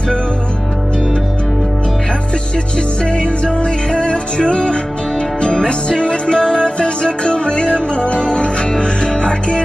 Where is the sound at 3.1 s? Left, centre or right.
Left.